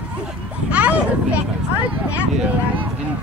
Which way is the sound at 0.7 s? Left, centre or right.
Centre.